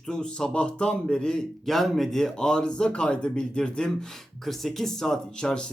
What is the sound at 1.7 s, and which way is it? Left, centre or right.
Speech, centre.